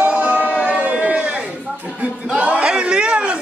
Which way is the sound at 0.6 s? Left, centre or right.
Right.